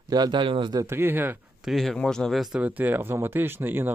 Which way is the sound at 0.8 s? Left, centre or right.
Right.